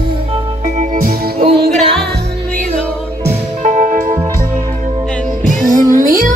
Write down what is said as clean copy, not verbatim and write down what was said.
Un gran ruido en mi.